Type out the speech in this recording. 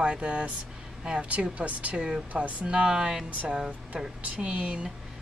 This. I have 2 plus 2 plus 9, so 13.